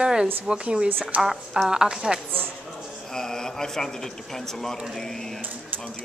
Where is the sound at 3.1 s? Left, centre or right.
Centre.